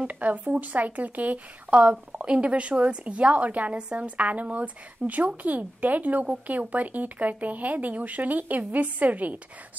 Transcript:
Food cycle के individuals या organisms, animals जो कि डेड लोगों के ऊपर ईट करते हैं, they usually eviscerate.